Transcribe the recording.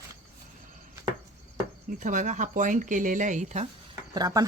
इथं बघा, हा पॉईंट केलेला आहे इथं. तर आपण